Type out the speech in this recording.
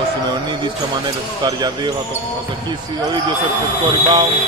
Ο Σιμεωνίδης και ο Μανέτας θα σουτάρει για 2, θα το αστοχήσει ο ίδιος επιθετικό rebound.